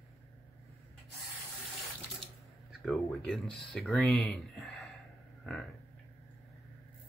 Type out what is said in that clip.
Let's go against the grain. All right.